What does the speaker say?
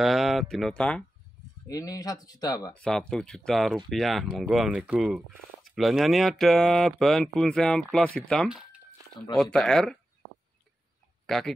Dinota. Ini 1 juta, Pak. 1 juta rupiah, monggo niku. Sebelahnya ini ada bahan bonsai amplas hitam. Amplas OTR. Kaki.